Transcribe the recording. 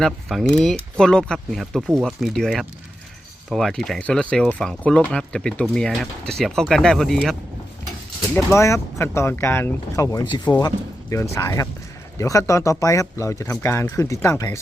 ครับฝั่งนี้ขั้วลบครับนี่ครับตัวผู้ครับมีเดือยครับ เพราะว่าที่แผงโซลาร์เซลล์ฝั่งขั้วลบนะครับจะเป็นตัวเมียนะครับจะเสียบเข้ากันได้พอดีครับ เสร็จเรียบร้อยครับ ขั้นตอนการเข้าหัว MC4 ครับเดินสายครับ เดี๋ยวขั้นตอนต่อไปครับ เราจะทำการขึ้นติดตั้งแผง